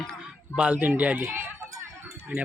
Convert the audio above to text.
बालदिंडी आली. आणि.